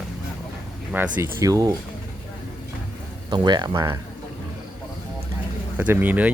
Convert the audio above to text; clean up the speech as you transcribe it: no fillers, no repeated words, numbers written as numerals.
มาสีคิ้ว ต้องแวะมา ก็จะมีเนื้อ